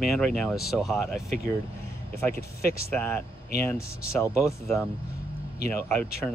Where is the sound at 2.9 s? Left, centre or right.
Centre.